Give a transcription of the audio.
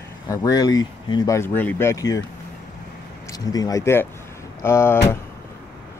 Anybody's rarely back here, anything like that.